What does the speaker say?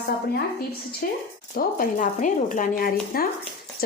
આપણી આ ટિપ્સ છે. તો પહેલાં આપણે રોટલાને આ રીતના.